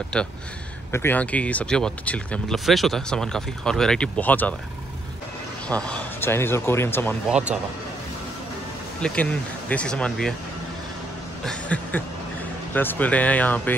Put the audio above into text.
But मेरे को यहाँ की सब्जियाँ बहुत अच्छी लगती हैं, मतलब फ्रेश होता है सामान काफ़ी और वैरायटी बहुत ज़्यादा है। हाँ, चाइनीज़ और कोरियन सामान बहुत ज़्यादा, लेकिन देसी सामान भी है। रस पेड़े हैं यहाँ पे।